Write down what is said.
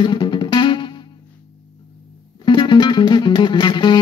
(no speech)